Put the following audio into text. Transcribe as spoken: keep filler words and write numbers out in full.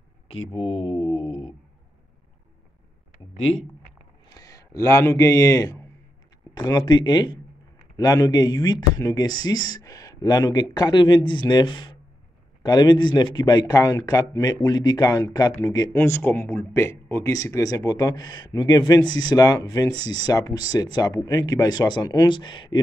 Ki pou de. La nou genyen trante e en. La nou gen uit, nou gen sis. La nou gen katrevendiznèf. katrevendiznèf ki bay karannkat, men olye de karannkat, nou gen onz kòm boul pè. Ok, se trè enpòtan. Nou gen vennsis la, vennsis, sa pou sèt, sa pou en ki bay swasann onz. E.